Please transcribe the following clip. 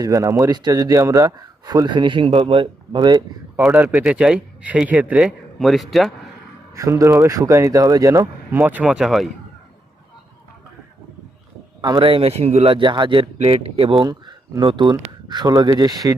আসবে না। মরিচটা যদি আমরা ফুল ফিনিশিং ভাবে পাউডার পেতে চাই, সেই ক্ষেত্রে মরিচটা সুন্দরভাবে শুকায় নিতে হবে যেন মচমচা হয়। আমরা এই মেশিনগুলো জাহাজের প্লেট এবং নতুন 16 গেজের শিট।